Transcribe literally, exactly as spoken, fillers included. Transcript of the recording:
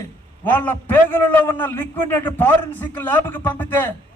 వాళ్ళ పేగులలో ఉన్న liquid forensic ల్యాబ్కి పంపితే.